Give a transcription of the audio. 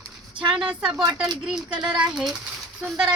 छान असा bottle green colour आहे, सुंदर.